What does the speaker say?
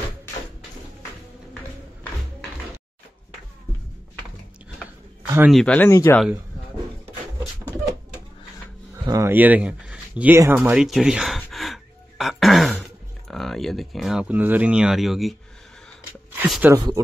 हाँ जी, पहले नीचे आ गए। हाँ ये देखें, ये है हमारी चिड़िया। हाँ ये देखें, आपको नज़र ही नहीं आ रही होगी। इस तरफ।